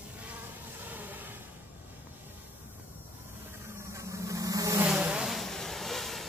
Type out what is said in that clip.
(no speech)